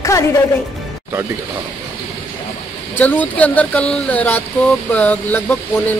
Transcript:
खाली रह गई। जलूद के अंदर कल रात को लगभग 8:45।